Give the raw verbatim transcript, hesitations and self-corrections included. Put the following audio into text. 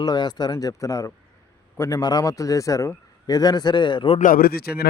వేస్తారని చెప్తున్నారు. కొన్ని మరామతులు చేశారు. ఏదైనా సరే రోడ్లు అభివృద్ధి చెందిన.